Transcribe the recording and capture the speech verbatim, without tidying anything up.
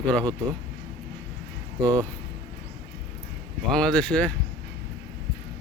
করা হতো। তো বাংলাদেশে।